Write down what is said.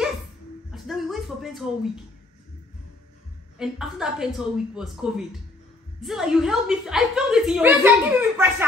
Yes. After that, we went for Penthall week. And after that Penthall week was COVID. Is it like you helped me? I felt it in your room. You're giving me pressure.